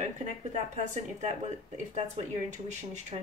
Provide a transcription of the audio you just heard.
Don't connect with that person if that's what your intuition is trying.